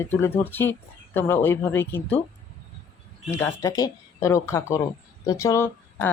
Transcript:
তুলে ধরছি, তোমরা ওইভাবেই কিন্তু গাছটাকে রক্ষা করো। তো চলো।